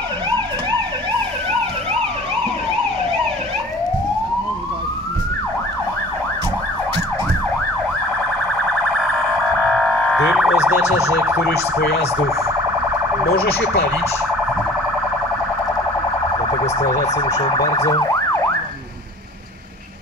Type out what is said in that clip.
Dym oznacza, że któryś z pojazdów może się palić. Dlatego strażacy muszą bardzo